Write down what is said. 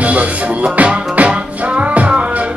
Left.